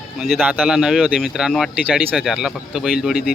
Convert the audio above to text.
म्हणजे दाताला नवे होते मित्रांनो. 48,000ला फक्त बैलजोडी दिली.